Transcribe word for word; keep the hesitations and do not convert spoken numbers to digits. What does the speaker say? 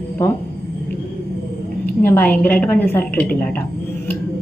അപ്പം ഞാൻ ഭയങ്കരമായിട്ട് പഞ്ചസാര ഇട്ടിട്ടില്ല കേട്ടോ.